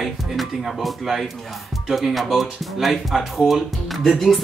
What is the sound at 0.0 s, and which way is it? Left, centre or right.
Music, centre.